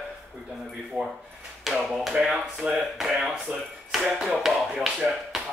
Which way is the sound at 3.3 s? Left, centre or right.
Centre.